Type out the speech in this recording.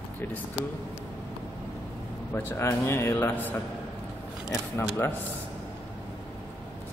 Okey, di situ bacaannya ialah F16.